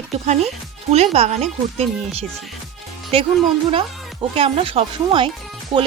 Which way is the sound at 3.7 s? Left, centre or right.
Centre.